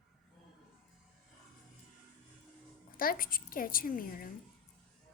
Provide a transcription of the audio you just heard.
O kadar küçük ki açamıyorum.